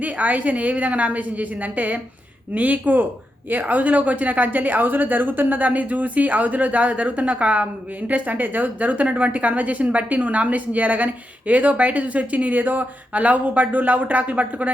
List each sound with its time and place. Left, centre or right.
0.0 s a woman's voice: right